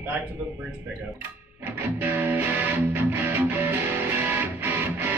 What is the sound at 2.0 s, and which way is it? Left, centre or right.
Music, right.